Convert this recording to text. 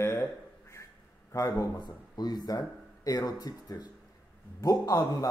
Kaybolması. O yüzden erotiktir. Bu anlamda.